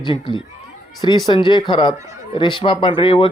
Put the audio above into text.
जिंकली. श्री संजय खरात, रेश्मा पांढरे व.